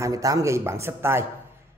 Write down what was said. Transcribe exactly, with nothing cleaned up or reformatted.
hai mươi tám gi ga bai bản xách tay.